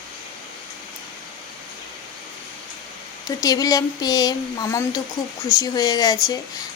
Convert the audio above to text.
তো table lamp পেয়ে মামাম তো খুব খুশি হয়ে গেছে।